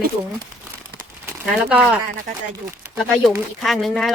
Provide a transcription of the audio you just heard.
ในถุง นะแล้วก็ แล้วก็จะอยู่ แล้วก็หยุมอีกข้างนึงนะ